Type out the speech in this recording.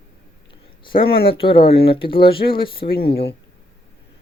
Саме натурально підложили свиню.